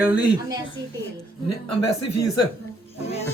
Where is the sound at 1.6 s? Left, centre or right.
Left.